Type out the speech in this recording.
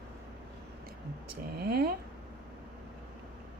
네 번째.